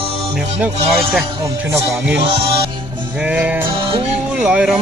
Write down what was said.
Neuh neuh ngai te a awm thin avangin an veng kul lai ram.